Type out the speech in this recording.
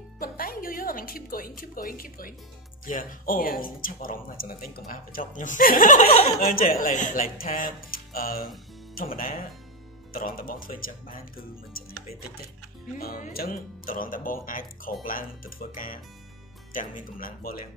ប៉ុន្តែយូរយូរអានឹង keep going, keep going, keep going. Yeah អូចាប់អារម្មណ៍ណាចំណុចនេះកុំអាបញ្ចប់ខ្ញុំចេះ like ថាធម្មតាទម្រាំតែបងធ្វើអញ្ចឹងបានគឺមិនចំណាយពេលតិចទេអញ្ចឹងទម្រាំតែបងអាចក្រោកឡើងទៅធ្វើការទាំងមានកម្លាំងពលំ។